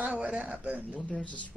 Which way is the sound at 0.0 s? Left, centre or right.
Right.